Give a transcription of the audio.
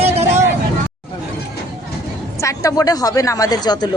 চারটা বোর্ডে হবে না আমাদের যত লোক।